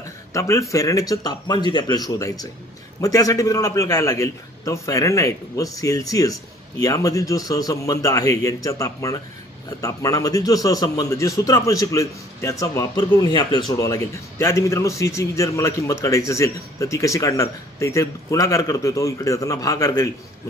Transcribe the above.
तर आपल्याला फॅरनहाईटचं तापमान जे ते आपल्याला शोधायचं आहे. मग त्यासाठी मित्रांनो आपल्याला काय लागेल, तर फॅरनहाईट व सेल्सिअस यामधील जो सहसंबंध आहे, यांच्या तापमानामधील जो सहसंबंध, जे सूत्र आपण शिकलोय त्याचा वापर करून हे आपल्याला सोडवावं लागेल. त्याआधी मित्रांनो सीची जर मला किंमत काढायची असेल तर ती कशी काढणार, तर इथे गुणाकार करतोय, तो इकडे जाताना भागाकार करेल.